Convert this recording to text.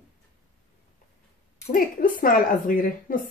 وهيك نص معلقة صغيرة، نص.